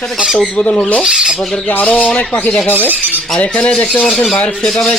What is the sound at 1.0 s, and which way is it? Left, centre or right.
Speech, right.